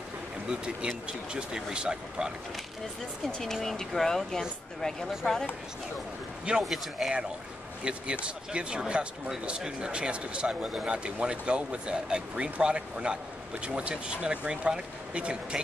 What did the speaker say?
and moved it into just a recycled product. And is this continuing to grow against the regular product? You know, it's an add-on. It gives your customer, the student, a chance to decide whether or not they want to go with a green product or not. But you know what's interesting about a green product? They can take